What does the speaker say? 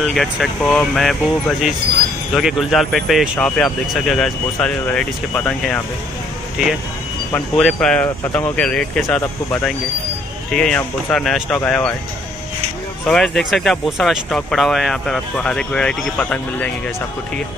Get set for Mehboob Aziz, जो कि गुलजारपेट पे ये शॉप है। आप देख सकते हैं गाइस, बहुत सारे वैरायटीज़ के पतंग हैं यहाँ पे, ठीक है। अपन पूरे पतंगों के रेट के साथ आपको बताएंगे, ठीक है। यहाँ बहुत सारा नया स्टॉक आया हुआ है। तो गाइस देख सकते हैं आप, बहुत सारा स्टॉक पड़ा हुआ है यहाँ पर, आपको हर एक वैरायटी की पतंग मिल जाएंगे गाइस आपको, ठीक है।